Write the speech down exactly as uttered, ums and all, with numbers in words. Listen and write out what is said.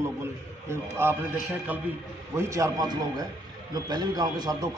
लोगों ने। ये आपने देखे हैं, कल भी वही चार पांच लोग हैं जो पहले भी गांव के साथ धोखा।